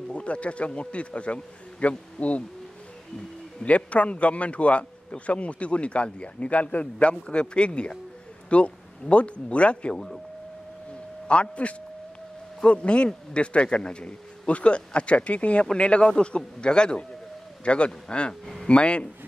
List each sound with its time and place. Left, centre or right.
0.1 s a man's voice: left
3.6 s a man's voice: left
9.9 s speech: centre
11.2 s a man's voice: left